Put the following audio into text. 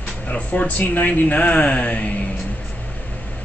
Out of 1499.